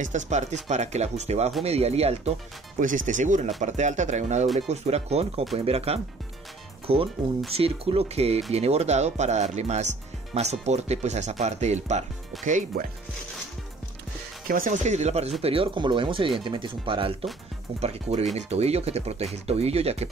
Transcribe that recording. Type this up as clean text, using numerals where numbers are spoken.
Estas partes para que el ajuste bajo, medial y alto pues esté seguro. En la parte alta trae una doble costura con, como pueden ver acá, con un círculo que viene bordado para darle más soporte pues a esa parte del par. Ok, bueno. ¿Qué más tenemos que decir de la parte superior? Como lo vemos, evidentemente es un par alto, un par que cubre bien el tobillo, que te protege el tobillo, ya que